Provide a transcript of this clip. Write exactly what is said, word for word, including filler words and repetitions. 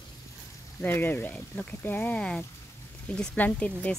Very red. Look at that. We just planted this.